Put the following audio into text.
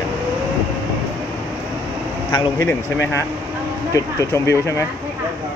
ทางลงที่1ใช่ไหมฮะ จุดชมวิวใช่ไหม ใช่ค่ะ